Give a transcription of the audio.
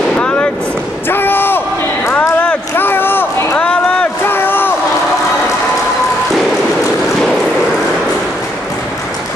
Alex，加油！ Alex，加油！ Alex，加油！